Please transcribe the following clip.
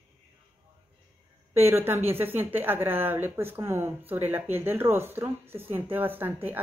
Pero también se siente agradable pues como sobre la piel del rostro, se siente bastante